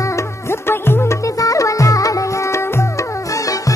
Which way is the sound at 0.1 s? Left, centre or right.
Left.